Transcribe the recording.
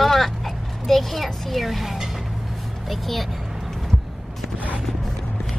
Mama, they can't see your head. They can't.